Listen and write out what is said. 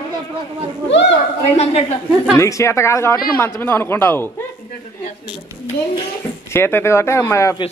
నీకు చేత కాదు కాబట్టి నువ్వు మంచం మీద అనుకుంటావు. చేత అయితే కాబట్టి.